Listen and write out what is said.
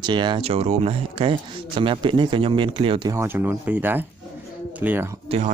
ជាចូលរួមណា។ OK សម្រាប់ពាក្យនេះក៏ខ្ញុំមានឃ្លាឧទាហរណ៍ចំនួន2ដែរ ឃ្លាឧទាហរណ៍។